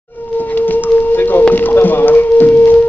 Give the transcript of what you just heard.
Ty tam máš.